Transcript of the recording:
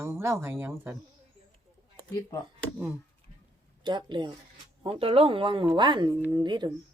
เล่าให้หยังซั่น ปิดบ่ อืม จักแล้ว ของตะลงวังมื้อวานนี่ดิดน